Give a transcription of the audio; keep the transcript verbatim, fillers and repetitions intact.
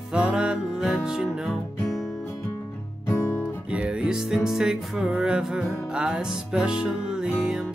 Thought I'd let you know. Yeah, these things take forever. I especially am.